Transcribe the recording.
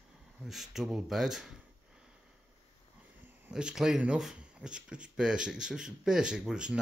It's double bed. It's clean enough. It's basic. It's basic, but it's